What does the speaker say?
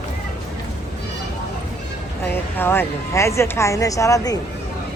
আগে খাওয়াইলো। হ্যাঁ, যে খায় না সারাদিন।